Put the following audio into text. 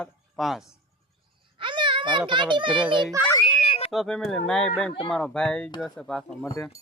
5. ચાલો ફટાફટ ઘરે જઈ. તો ફેમિલી, નાઈ બેન તમારો ભાઈ આવી ગયો છે પાછો મઢે.